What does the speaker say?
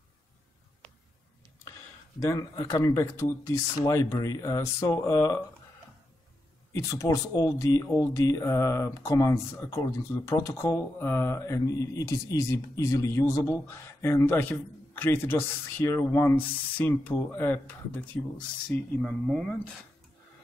Then coming back to this library, it supports all the commands according to the protocol, and it is easily usable. And I have created just here one simple app that you will see in a moment.